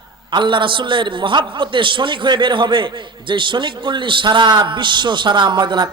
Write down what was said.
আল্লাহ রাসূলের মহাব্বতে সৈনিক হয়ে বের হবে, যে সৈনিকগুলি সারা বিশ্ব সারা ময়দান।